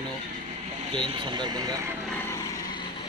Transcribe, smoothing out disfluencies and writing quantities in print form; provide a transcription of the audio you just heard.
జయంతి సందర్భంగా.